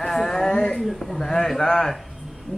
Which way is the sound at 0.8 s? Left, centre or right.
Centre.